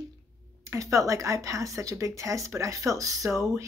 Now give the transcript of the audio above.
I felt like I passed such a big test, but I felt so